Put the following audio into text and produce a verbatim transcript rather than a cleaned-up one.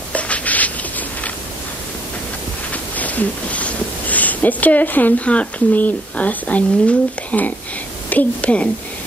Mister Henhawk made us a new pen, pig pen.